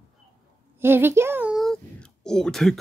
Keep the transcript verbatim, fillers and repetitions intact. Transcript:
Here we go. Auto.